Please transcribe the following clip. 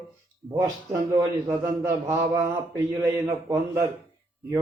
బోస్టన్లోని స్వతంత్ర భావన ప్రియులైన కొందరు.